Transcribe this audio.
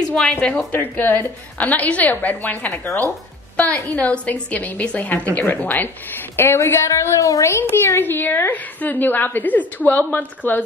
These wines, I hope they're good. I'm not usually a red wine kind of girl, but you know, it's Thanksgiving. You basically have to get red wine. And we got our little reindeer here. This is a new outfit. This is 12 months clothes.